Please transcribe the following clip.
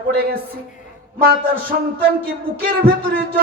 পড়ে গেছে। মা তার সন্তানকে বুকের ভেতরে।